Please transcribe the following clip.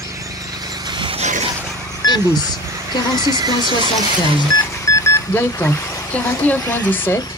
Ibis, 46,75. Gaëtan, 41,17.